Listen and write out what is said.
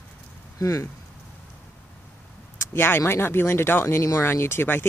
Yeah, I might not be Linda Dalton anymore on YouTube. I